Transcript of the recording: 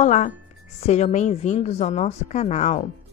Olá, sejam bem-vindos ao nosso canal.